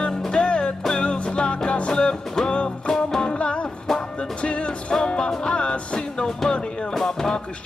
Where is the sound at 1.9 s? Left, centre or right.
Left.